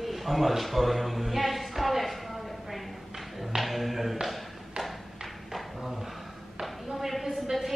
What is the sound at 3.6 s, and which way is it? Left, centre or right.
Tap, centre.